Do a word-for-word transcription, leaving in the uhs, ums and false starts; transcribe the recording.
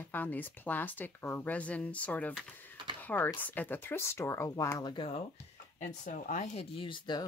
I found these plastic or resin sort of hearts at the thrift store a while ago, and so I had used those.